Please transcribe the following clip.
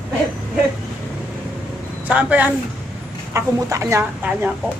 Sampean aku mau tanya kok.